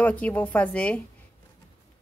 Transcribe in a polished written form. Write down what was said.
Eu aqui vou fazer.